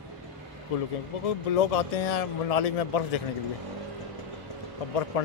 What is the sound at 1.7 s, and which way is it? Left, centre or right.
Speech, left.